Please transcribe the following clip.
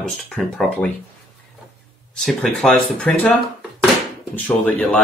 To print properly. Simply close the printer, ensure that your